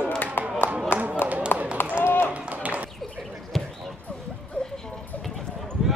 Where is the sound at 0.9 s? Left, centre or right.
Left.